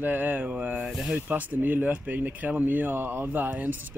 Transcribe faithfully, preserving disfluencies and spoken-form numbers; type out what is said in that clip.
Det er jo det er høyt press, det er mye løping, det krever mye av, av hver eneste spiller.